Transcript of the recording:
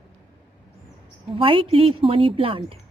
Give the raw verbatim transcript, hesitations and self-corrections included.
White leaf money plant.